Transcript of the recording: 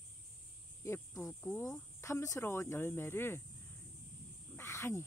예쁘고 탐스러운 열매를 많이.